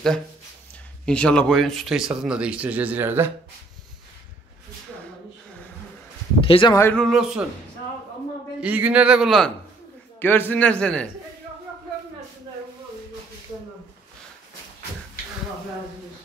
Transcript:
İnşallah bu evin su tesisatını da değiştireceğiz ileride. İnşallah, inşallah. Teyzem hayırlı uğurlu olsun. Sağ ol ama ben... İyi günlerde kullan. Görsünler seni. Yok yok görmesinler. Yok istemem. Allah razı olsun.